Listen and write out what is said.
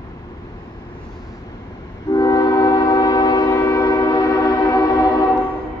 (no speech)